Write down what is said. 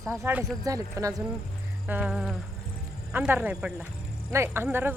6, 7:30 झालेत, पण अजून अंधार नाही पडला. नाही, अंधारच.